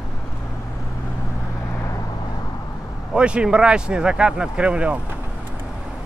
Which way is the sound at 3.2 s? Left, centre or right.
Centre.